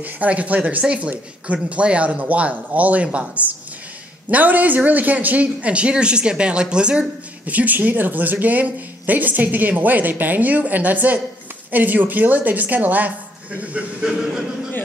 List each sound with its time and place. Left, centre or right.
0.0 s speech: right